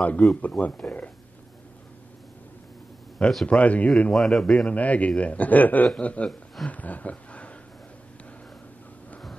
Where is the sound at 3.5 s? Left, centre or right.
Centre.